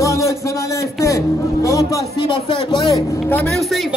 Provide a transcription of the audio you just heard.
Boa noite, Zona Leste. Vamos pra cima, certo? Aí, tá meio sem.